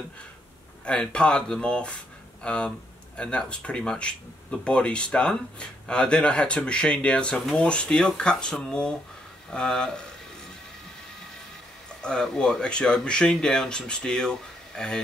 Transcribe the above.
And parred them off, and that was pretty much the bodies done. Then I had to machine down some more steel, cut some more. Well, actually I machined down some steel and